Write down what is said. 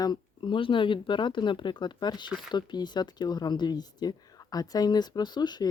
Можна відбирати, наприклад, перші 150 кг, 200, а цей низ просушує.